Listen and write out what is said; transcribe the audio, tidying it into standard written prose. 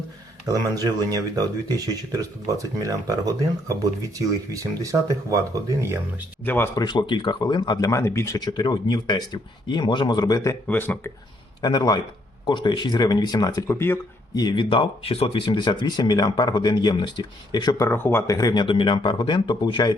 Елемент живлення віддав 2420 мАч або 2,8 Вт годин ємності. Для вас пройшло кілька хвилин, а для мене більше 4 днів тестів. І можемо зробити висновки. Enerlight коштує 6 гривень 18 копійок і віддав 688 мАч ємності. Якщо перерахувати гривня до мАч, то виходить.